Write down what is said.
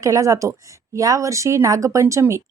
केला जातो. यावर्षी नागपंचमी.